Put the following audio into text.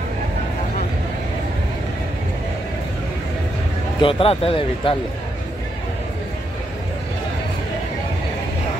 Yo traté de evitarlo.